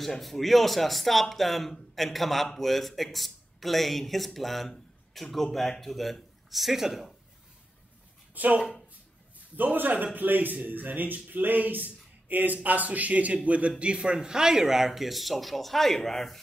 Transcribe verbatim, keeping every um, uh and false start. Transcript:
And Furiosa stop them and come up with, explain his plan to go back to the citadel. So those are the places, and each place is associated with a different hierarchy, a social hierarchy.